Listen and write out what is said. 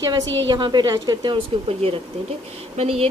वैसे ये यहाँ पे अटैच करते हैं और उसके ऊपर ये रखते हैं, ठीक। मैंने ये।